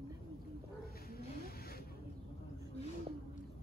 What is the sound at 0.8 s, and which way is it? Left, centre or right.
Snake, left.